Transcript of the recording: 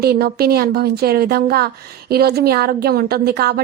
నొప్పిని అనుభవించే విధంగా ఈరోజు మీ ఆరోగ్యం ఉంటుంది. కాబట్టి.